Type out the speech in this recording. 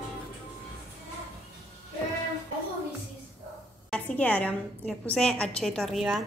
Así quedaron. Les puse acheto arriba.